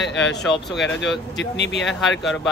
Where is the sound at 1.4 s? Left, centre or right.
Left.